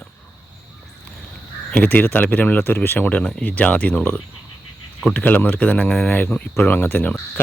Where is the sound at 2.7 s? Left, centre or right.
Left.